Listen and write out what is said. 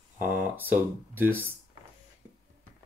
So this.